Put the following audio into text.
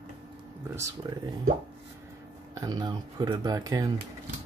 This way. And now put it back in.